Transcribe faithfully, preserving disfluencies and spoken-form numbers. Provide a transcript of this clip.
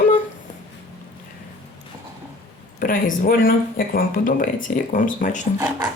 Произвольно, як вам подобається, як вам смачно.